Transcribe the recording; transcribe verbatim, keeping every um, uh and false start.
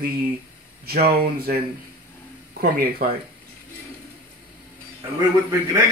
The Jones and Cormier fight. And we're with McGregor.